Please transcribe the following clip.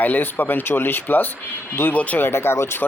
Mileage পাবেন 40 plus, 2 বছর এটা কাগজ করা।